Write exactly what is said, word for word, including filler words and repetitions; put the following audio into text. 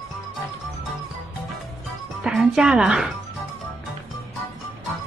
打上架了。